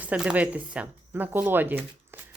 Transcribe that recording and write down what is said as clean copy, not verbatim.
Все дивитися на колоді.